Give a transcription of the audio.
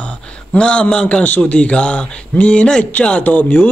ငါအမှန်ကန်ဆိုသည်ကား၊ မြေ၌ကျသောမျိုး